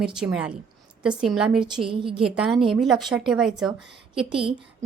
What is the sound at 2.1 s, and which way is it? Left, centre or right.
A woman's voice, centre.